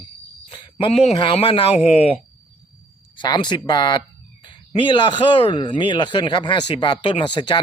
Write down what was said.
มะม่วงหาวมะนาวโห30 บาท มิลาเคิลมิลาเคิลครับ50 บาทต้นมหัศจรรย์